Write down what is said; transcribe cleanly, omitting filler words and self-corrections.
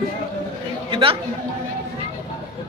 कितना?